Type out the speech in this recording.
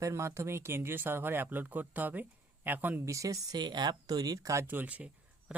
মাধ্যমে কেন্দ্রীয় সার্ভারে আপলোড করতে হবে। এখন বিশেষ সে অ্যাপ তৈরির কাজ চলছে।